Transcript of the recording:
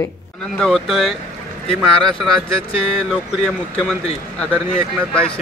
आनंद होतोय की महाराष्ट्र राज्याचे लोकप्रिय मुख्यमंत्री आदरणीय एकनाथभाई.